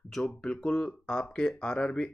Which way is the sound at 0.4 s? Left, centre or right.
Left.